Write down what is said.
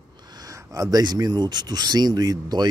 Há 10 minutos tossindo e dói.